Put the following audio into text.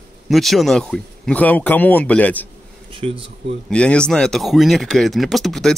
Ну чё нахуй? Ну come on, блядь. Что это за хуй? Я не знаю, это хуйня какая-то. Мне просто пытаются.